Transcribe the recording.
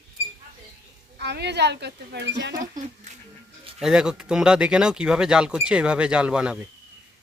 আমিও জাল করতে পারি জানো। এই দেখো, তোমরা দেখে নাও কিভাবে জাল করছে, এভাবে জাল বানাবে।